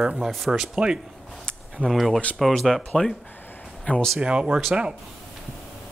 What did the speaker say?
My first plate, and then we will expose that plate and we'll see how it works out.